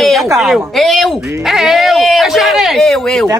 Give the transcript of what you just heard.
Eu. É Juarez. Eu.